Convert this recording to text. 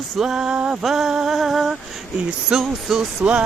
Слава, Ісусу слава.